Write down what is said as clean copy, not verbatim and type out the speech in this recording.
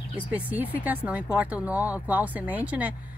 Específicas, não importa qual semente, né?